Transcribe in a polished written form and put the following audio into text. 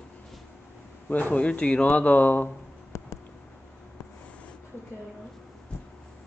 그래서 일찍 일어나다. To get up.